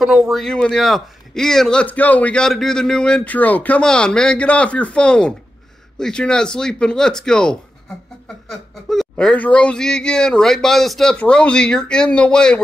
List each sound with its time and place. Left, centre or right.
0.3 s speech: centre
1.9 s speech: left
2.3 s speech: centre
3.3 s speech: left
3.8 s speech: centre
11.1 s speech: centre